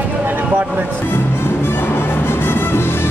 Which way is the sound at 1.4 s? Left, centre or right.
Left.